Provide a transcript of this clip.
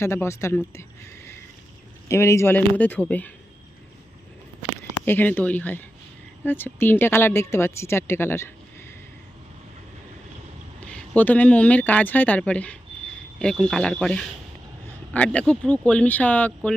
সাদা বস্তার মধ্যে। এবার এই জলের মধ্যে ধোবে, এখানে তৈরি হয়। আচ্ছা, তিনটে কালার দেখতে পাচ্ছি, চারটে কালার। প্রথমে মোমের কাজ হয়, তারপরে এরকম কালার করে। আর দেখো পুরো কলমি শাক।